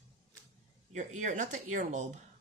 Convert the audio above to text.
Your ear, not the earlobe.